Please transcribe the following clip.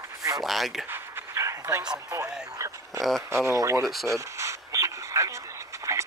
Flag. I thought it said fag. I don't know what it said.